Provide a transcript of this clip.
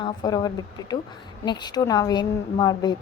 Half an hour ಬಿಟ್ಬಿಟ್ಟು next ನಾವೇನು ಮಾಡಬೇಕು.